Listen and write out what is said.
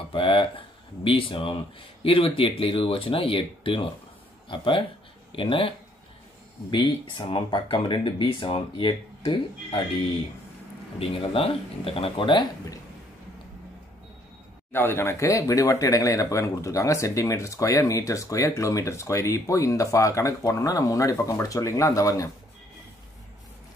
அப்போ பி சமம் 28ல் 20 போச்சுன்னா 8ன்னு வரும். அப்போ என்ன, பி சமம் பக்கம் 2 பி சமம் 8 அடி அப்படிங்கிறது தான் இந்த கணக்கோட விடை. இரண்டாவது கணக்கு விடுபட்ட இடங்களை நிரப்புகன்னு கொடுத்துருக்காங்க. Centimetre square, metre square, kilometre square. இப்போ இந்த கணக்கு போனோம்னா நம்ம முன்னாடி பக்கம் படிச்சோம் இல்லைங்களா, அந்த வருங்க.